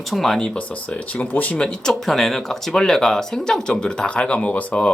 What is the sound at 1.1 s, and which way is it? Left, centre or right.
Speech, left.